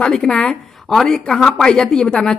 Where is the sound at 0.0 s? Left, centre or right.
Centre.